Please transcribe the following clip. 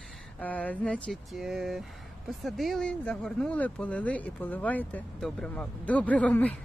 Значить, посадили, загорнули, полили і поливаєте добривами.